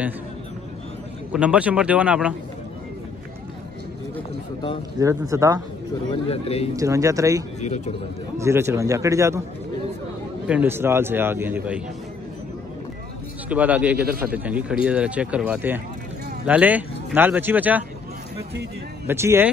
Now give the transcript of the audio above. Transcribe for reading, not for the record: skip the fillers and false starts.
कोई नंबर शंबर दो ना अपना। 0310 5423 5423 054। 054। केड़ी जा तू? पिंड इसराल से आ गए जी भाई। उसके बाद आगे एक इधर फतेह जंगी खड़ी है, ज़रा चेक करवाते हैं। लाले नाल बच्ची बच्चा? बच्ची है।